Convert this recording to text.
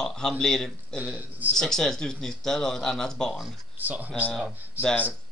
Han blir sexuellt utnyttjad av ett annat barn. Så, Där.